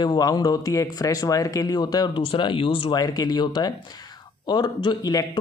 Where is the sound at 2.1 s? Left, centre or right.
Left.